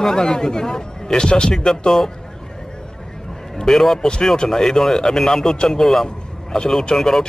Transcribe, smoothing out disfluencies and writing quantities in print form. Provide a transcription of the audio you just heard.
এরশাদ শিকদার তো বের হওয়ার প্রশ্নই ওঠে না। এই ধরনের আমি নামটা উচ্চারণ করলাম, আসলে উচ্চারণ করাও।